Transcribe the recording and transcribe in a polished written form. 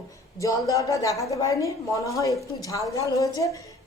জল দেওয়াটা দেখাতে পারিনি, মনে হয় একটু ঝাল ঝাল হয়েছে।